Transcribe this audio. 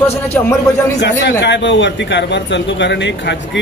आश्वासनाची अंमलबजावणी झालेली नाही. कसा काय वरती कारभार चालतो? कारण एक खाजगी.